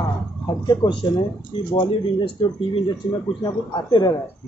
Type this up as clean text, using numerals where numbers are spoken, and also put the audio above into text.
हटके क्वेश्चन है कि बॉलीवुड इंडस्ट्री और टीवी इंडस्ट्री में कुछ ना कुछ आते रह रहा है।